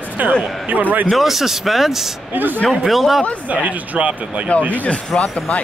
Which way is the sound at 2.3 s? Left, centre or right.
Right.